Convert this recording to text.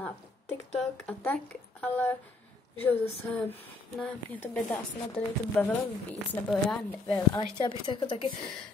TikTok a tak, ale že zase, ne, mě to by to asi na ten YouTube bavilo víc, nebo já nevím, ale chtěla bych to jako taky.